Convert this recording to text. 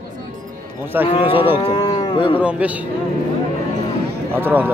18 million savdo bo'pti. Bo'yi 1.15 atrofida.